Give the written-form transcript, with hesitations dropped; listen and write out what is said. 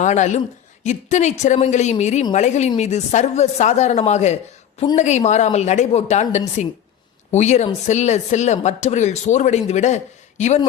ஆனாலும் இத்தனை சிரமங்களையும் மீறி மலைகளின் மீது சர்வ சாதாரணமாக புன்னகை மாறாமல் நடைபோட்டான் டென்சிங். உயரம் செல்ல செல்ல மற்றவர்கள் சோர்வடைந்து விட இவன்